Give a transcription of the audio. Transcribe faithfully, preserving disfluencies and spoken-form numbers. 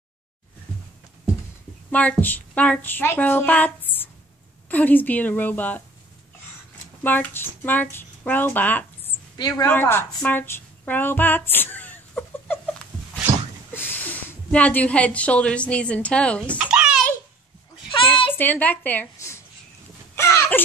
March, march, Right robots. Brody's being a robot. March, march, robots. Be robots. March, march, robots. Now do head, shoulders, knees, and toes. Okay. Stand, stand back there.